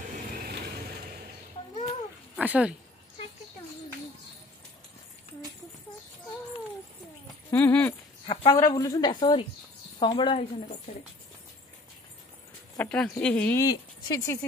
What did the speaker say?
ଆସ ହରି। ହୁଁ, ହାପା ଗୁରା ବୁଲୁଛନ୍ତି, ଆସ ହରି। ସମ୍ବଳ ହେଇଛନ୍ତି ଗଛରେ। ପାଟରା ଏ ହେଇ, ଛି ଛି ଛି।